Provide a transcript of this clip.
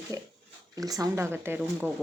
ಇಲ್ಲಿ ಸೌಂಡ್ ಆಗುತ್ತೆ ರೂಮ್ಗೆ ಹೋಗುವ.